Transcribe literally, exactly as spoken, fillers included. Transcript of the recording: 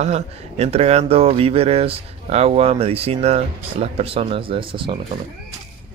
Entregando víveres, agua, medicina a las personas de esta zona.